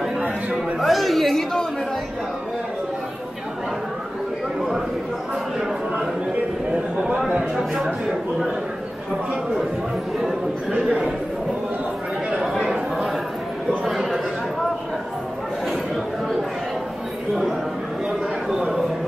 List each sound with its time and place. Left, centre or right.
0.7 s chatter: centre
7.3 s speech: centre
10.9 s speech: right
13.8 s a sound: centre